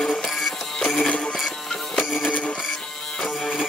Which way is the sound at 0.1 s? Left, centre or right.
Centre.